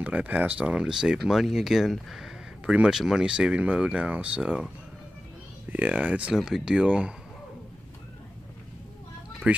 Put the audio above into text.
But I passed on them to save money again. Pretty much in money saving mode now, so yeah, it's no big deal.